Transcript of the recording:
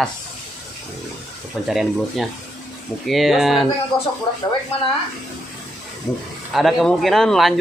Untuk pencarian belutnya. Mungkin ada kemungkinan lanjut.